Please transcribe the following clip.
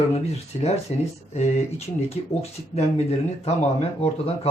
Bir silerseniz içindeki oksitlenmelerini tamamen ortadan